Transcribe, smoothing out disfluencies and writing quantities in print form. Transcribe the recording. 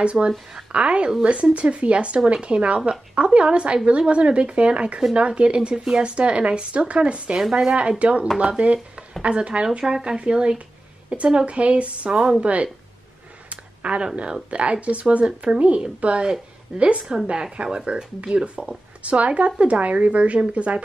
One. I listened to Fiesta when it came out, but I'll be honest, I really wasn't a big fan. I could not get into Fiesta, and I still kind of stand by that. I don't love it as a title track. I feel like it's an okay song, but I don't know. I just wasn't for me. But this comeback, however, beautiful. So I got the diary version because I